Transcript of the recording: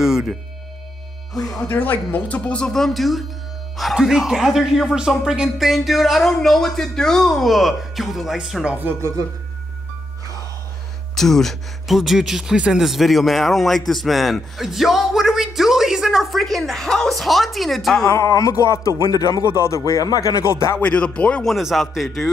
Dude. Wait, are there like multiples of them, dude? Do they gather here for some freaking thing, dude? I don't know what to do. Yo, the lights turned off. Look, look, look. Dude, just please end this video, man. I don't like this, man. Yo, what do we do? He's in our freaking house haunting it, dude. I'm gonna go out the window, dude. I'm gonna go the other way. I'm not gonna go that way, dude. The boy one is out there, dude.